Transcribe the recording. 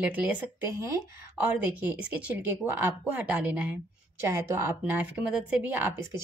ले सकते हैं। और देखिए इसके छिलके को आपको हटा लेना है, चाहे तो आप नाइफ की मदद से भी आप इसके।